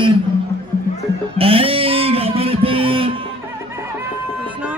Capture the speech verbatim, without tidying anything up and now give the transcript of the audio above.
Anyị ga-amalite.